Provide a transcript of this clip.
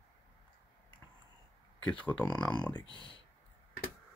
消すことも何もでき。